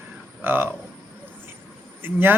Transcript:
ഞാൻ